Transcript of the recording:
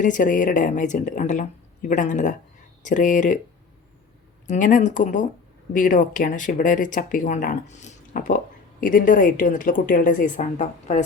ഇതിന് ചെറിയൊരു ഡാമേജ് ഉണ്ട് കണ്ടല്ലോ. ഇവിടെ അങ്ങനെ ചെറിയൊരു ഇങ്ങനെ നിൽക്കുമ്പോൾ ബീഡ് ഓക്കെയാണ്, പക്ഷെ ഇവിടെ ഒരു ചപ്പി കൊണ്ടാണ്. അപ്പോൾ ഇതിന്റെ റേറ്റ് വന്നിട്ടുള്ള കുട്ടികളുടെ സൈസാണ് കേട്ടോ. പല.